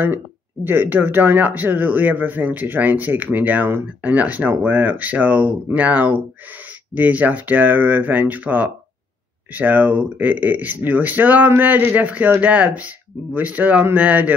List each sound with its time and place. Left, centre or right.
0.7 s speech: right